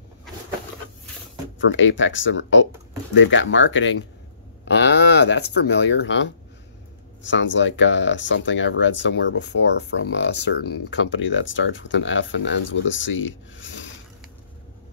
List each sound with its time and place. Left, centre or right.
1.6 s speech: left